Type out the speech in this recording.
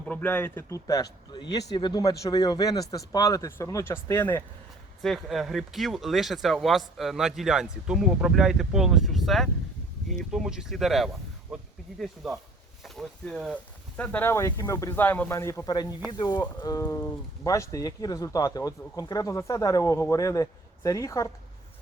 Обробляєте тут теж. Якщо ви думаєте, що ви його винесете, спалите, все одно частини цих грибків лишаться у вас на ділянці. Тому обробляйте повністю все, і в тому числі дерева. От підійди сюди. Ось це дерева, які ми обрізаємо, в мене є попереднє відео. Бачите, які результати. От конкретно за це дерево говорили, це Ріхард.